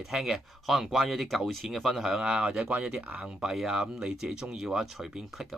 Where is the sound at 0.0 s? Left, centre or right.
Centre.